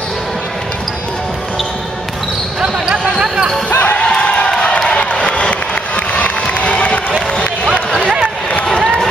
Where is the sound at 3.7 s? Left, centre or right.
Left.